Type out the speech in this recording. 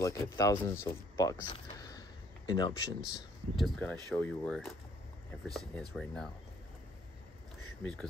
Like thousands of bucks in options. I'm just gonna show you where everything is right now. Because